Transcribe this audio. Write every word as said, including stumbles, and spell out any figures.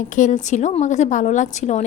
খেলছিল। আমার কাছে ভালো লাগছিল অনেক।